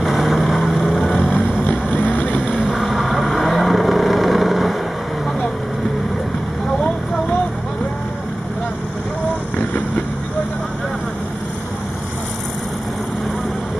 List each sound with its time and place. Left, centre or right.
0.0 s vehicle: centre
2.1 s vehicle: left
2.5 s vehicle: centre
2.8 s vehicle: centre